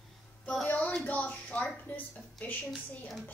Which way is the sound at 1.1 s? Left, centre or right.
Left.